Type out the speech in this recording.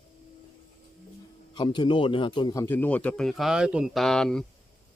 คำชะโนดนะฮะต้นคำชะโนดจะเป็นคล้ายต้นตาล